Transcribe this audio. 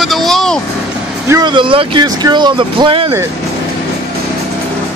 With the wolf! You are the luckiest girl on the planet.